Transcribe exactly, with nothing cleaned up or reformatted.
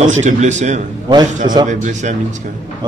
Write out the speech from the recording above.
Non, j'étais blessé. Hein. Ouais, c'est ça. Blessé à Minsk. Ouais.